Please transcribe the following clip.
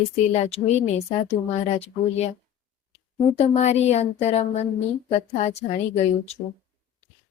બેસેલા જોઈને સાધુ મહારાજ બોલ્યા, હું તમારી અંતરમનની કથા જાણી ગયો છું.